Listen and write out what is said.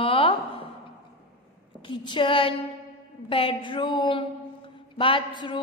Kitchen, bedroom, bathroom.